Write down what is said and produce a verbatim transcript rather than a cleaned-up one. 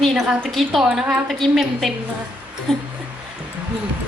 นี่นะคะตะกี้ต่อนะคะตะกี้เมมเต็มนะคะ นี่